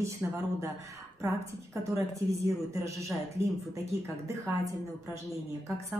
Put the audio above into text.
Различного рода практики, которые активизируют и разжижают лимфу, такие как дыхательные упражнения, как